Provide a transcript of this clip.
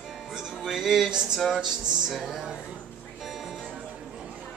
Where the waves touch the sand.